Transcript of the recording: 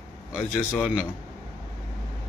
Watch this one now.